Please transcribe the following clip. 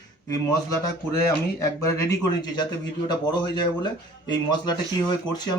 এই মশলাটা করে আমি একবারে রেডি করে নিচ্ছি, যাতে ভিডিওটা বড় হয়ে যায় বলে। এই মশলাটা কীভাবে করছি।